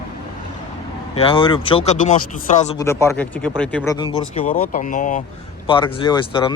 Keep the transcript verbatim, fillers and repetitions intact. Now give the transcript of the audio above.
Я говорю, Пчелка думав, що тут сразу буде парк, як тільки пройти Бранденбурзькі ворота, но парк з лівої сторони.